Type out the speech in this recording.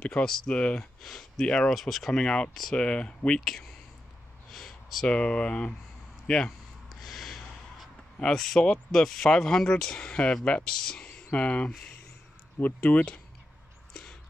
Because the arrows was coming out weak. So yeah, I thought the 500 VAPs would do it.